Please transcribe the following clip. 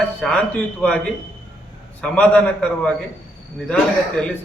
ಶಾಂತಿಯುತವಾಗಿ, ಸಮಾಧಾನಕರವಾಗಿ, ನಿಧಾನಗತಿಯಲ್ಲಿ.